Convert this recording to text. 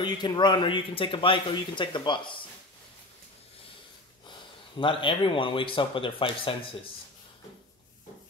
Or you can run, or you can take a bike, or you can take the bus. Not everyone wakes up with their five senses.